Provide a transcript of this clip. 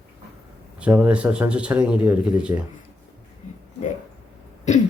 자, 그래서 전체 차량 길이가 이렇게 되지. 네.